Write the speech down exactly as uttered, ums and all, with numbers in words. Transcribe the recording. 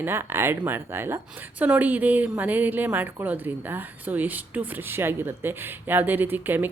Add ಮಾಡ್ತಾಯಿಲ್ಲ. So ನೋಡಿ, ಇದೇ ಮನೆಯಲ್ಲೇ ಮಾಡ್ಕೊಳ್ಳೋದ್ರಿಂದ ಸೊ ಎಷ್ಟು ಫ್ರೆಶ್ ಆಗಿರುತ್ತೆ, ಯಾವುದೇ ರೀತಿ ಕೆಮಿಕಲ್.